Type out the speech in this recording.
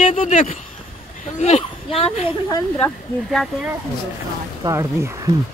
ये तो देखो, यहाँ से देखो, शायद दरख्त गिर जाते हैं, ऐसे काट दिया।